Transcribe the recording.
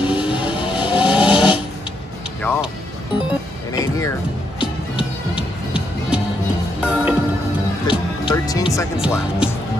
Y'all, it ain't here. 13 seconds left.